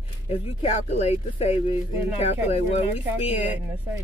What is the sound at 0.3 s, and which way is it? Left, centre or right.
Speech, left.